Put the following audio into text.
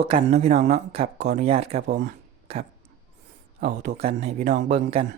ตัวกันเนาะพี่น้องเนาะครับขออนุญาตครับผมครับ เอาตัวกันให้พี่น้องเบิ่งกัน